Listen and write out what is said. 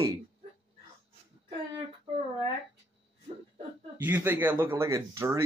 Because you're correct. You think I look like a dirty